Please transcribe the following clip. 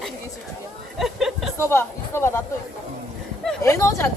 게 있을 줄이야. 있어봐, 있어봐, 나 또 있어. 에너지 안.